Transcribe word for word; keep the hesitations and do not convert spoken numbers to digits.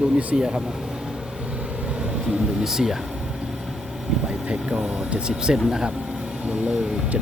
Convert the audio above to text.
โดนีเซียครับ ที่อินโดนีเซีย ไบเทคก็ เจ็ดสิบ เซนนะครับ roller.